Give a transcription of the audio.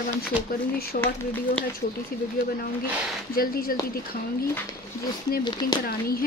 One show करूँगी। Short video है, छोटी सी वीडियो बनाऊँगी, जल्दी जल्दी दिखाऊँगी। जिसने बुकिंग करानी है।